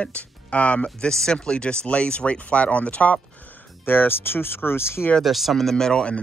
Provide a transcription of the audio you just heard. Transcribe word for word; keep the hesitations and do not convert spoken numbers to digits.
Um, this simply just lays right flat on the top. There's two screws here. There's some in the middle, and then